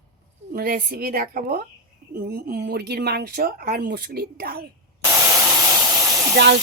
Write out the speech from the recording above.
Recipe দেখাবো মুরগির মাংস আর মুসুরির ডাল। ডাল।